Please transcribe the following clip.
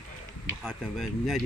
بقات النادي.